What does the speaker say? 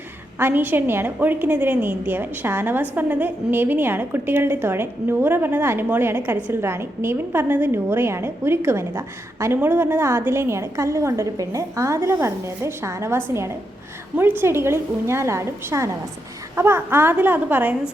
അനീഷ് തന്നെയാണ്, ഒഴുക്കിനെതിരെ നീന്തിയവൻ. ഷാനവാസ് പറഞ്ഞത് നെവിനെയാണ്, കുട്ടികളുടെ തോഴൻ. നൂറ പറഞ്ഞത് അനുമോളെയാണ്, കരച്ചിൽ റാണി. നെവിൻ പറഞ്ഞത് നൂറയാണ്, ഉരുക്ക് വനിത. അനുമോള് പറഞ്ഞത് ആദിലേനെയാണ്, കല്ലുകൊണ്ടൊരു പെണ്ണ്. ആദില പറഞ്ഞത് ഷാനവാസിനെയാണ്, മുൾച്ചെടികളിൽ ഊഞ്ഞാലാടും ഷാനവാസ്. അപ്പോൾ ആദില അത് പറയുന്ന